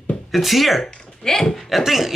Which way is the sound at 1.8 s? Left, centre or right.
Centre.